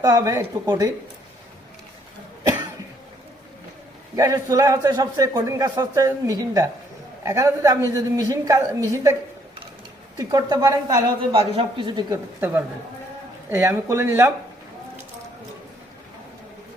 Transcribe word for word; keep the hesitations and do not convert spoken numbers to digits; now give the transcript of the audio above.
হবে একটু কঠিন। গ্যাসের চুলায় হচ্ছে সবচেয়ে কঠিন কাজ হচ্ছে মেশিনটা। এখানে যদি আপনি যদি মেশিন মেশিনটা ঠিক করতে পারেন, তাহলে হচ্ছে বাকি সব কিছু ঠিক করতে পারবেন। এই আমি খুলে নিলাম।